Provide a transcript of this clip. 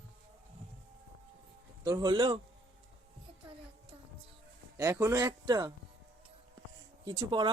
তোর হলো? এখনো একটা কিছু পড়া।